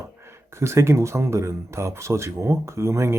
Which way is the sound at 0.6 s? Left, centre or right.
Right.